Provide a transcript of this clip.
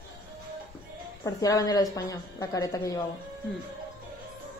Parecía la bandera de España, la careta que llevaba.